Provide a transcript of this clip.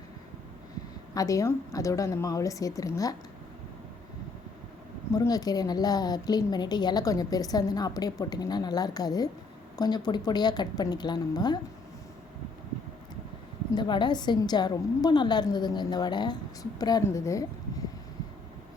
அதையும் அதோடு அந்த மாவில் சேர்த்துருங்க. முருங்கைக்கீரையை நல்லா க்ளீன் பண்ணிவிட்டு இலை கொஞ்சம் பெருசாக இருந்ததுன்னா அப்படியே போட்டிங்கன்னா நல்லா இருக்காது. கொஞ்சம் பொடி பொடியாக கட் பண்ணிக்கலாம் நம்ம. இந்த வடை செஞ்சால் ரொம்ப நல்லா இருந்ததுங்க. இந்த வடை சூப்பராக இருந்தது.